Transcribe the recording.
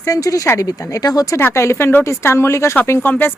Century sari বিতান, এটা হচ্ছে Dhaka Elephant Road, Eastern Mallika shopping complex.